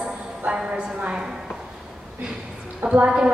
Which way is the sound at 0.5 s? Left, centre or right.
Right.